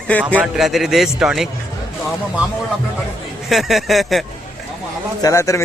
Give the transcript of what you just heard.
मामा, काहीतरी देस टॉनिक. चला तर.